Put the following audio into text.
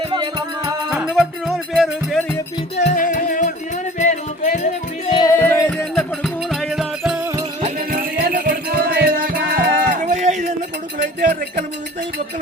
నన్ను బట్టి నోని పేరు పేరు చెప్పితే 25 ఏళ్ళ కొడుకు రాయదాకా, 25 ఏళ్ళ కొడుకులైతే రెక్కలు ముదుతాయి, బొక్కలు.